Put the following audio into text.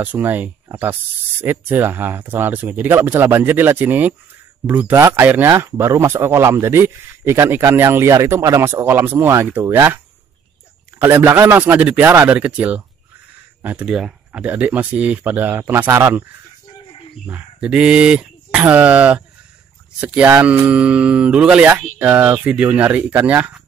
Sungai atas atas sana ada sungai. Jadi kalau misalnya banjir di sini, bludak airnya baru masuk ke kolam. Jadi ikan-ikan yang liar itu pada masuk ke kolam semua gitu ya. Kalau yang belakang memang sengaja dipelihara dari kecil. Nah itu dia, adik-adik masih pada penasaran. Nah jadi sekian dulu kali ya video nyari ikannya.